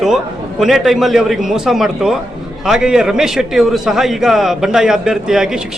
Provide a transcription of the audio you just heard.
ಕೊನೆ ಟೈಮಲ್ಲಿ ಅವರಿಗೆ ಮೋಸ ಮಾಡ್ತು. ಹಾಗೆಯೇ ರಮೇಶ್ ಶೆಟ್ಟಿ ಅವರು ಸಹ ಈಗ ಬಂಡಾಯ ಅಭ್ಯರ್ಥಿಯಾಗಿ ಶಿಕ್ಷಣ.